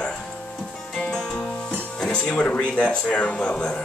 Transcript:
And if you were to read that farewell letter,